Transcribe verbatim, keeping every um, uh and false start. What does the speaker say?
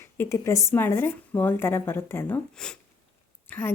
ಈ ರೀತಿ ಪ್ರೆಸ್ ಮಾಡಿದ್ರೆ ಬಾಲ್ ಥರ ಬರುತ್ತೆ ಅದು. ಹಾಗೆ.